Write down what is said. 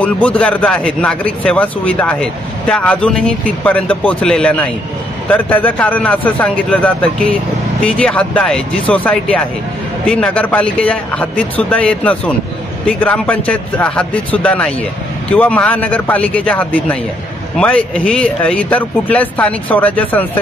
मूलभूत गरजा आहेत, नागरिक सेवा सुविधा आहेत, त्या अजूनही तिथपर्यंत पोचलेल्या नाही. तर त्याचं कारण असं सांगितलं जातं की ती जी हद्द आहे, जी सोसायटी आहे, ती नगरपालिकेच्या हद्दीतसुद्धा येत नसून ती ग्रामपंचायत हद्दीतसुद्धा नाही आहे किंवा महानगरपालिकेच्या हद्दीत नाही आहे. मग ही इतर कुठल्याच स्थानिक स्वराज्य संस्थे.